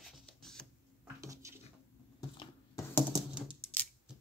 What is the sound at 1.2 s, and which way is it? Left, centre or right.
Dishes, centre.